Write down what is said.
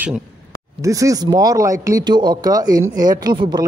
This is more likely to occur in atrial fibrillation.